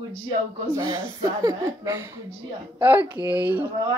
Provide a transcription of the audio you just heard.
Kujia huko sana sana, tunamkujia. Okay. Mama.